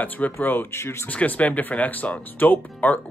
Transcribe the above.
It's Rip Roach. You're just gonna spam different X songs. Dope art.